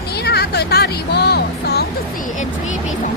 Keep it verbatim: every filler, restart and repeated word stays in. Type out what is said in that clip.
นี้นะคะ Toyota Revo สองจุดสี่ Entry ปี